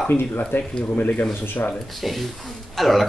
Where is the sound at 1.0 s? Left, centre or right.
Left.